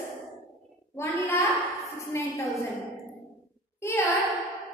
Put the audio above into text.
1,69,000. Here.